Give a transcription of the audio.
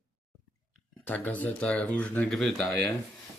Ta gazeta różne gry daje.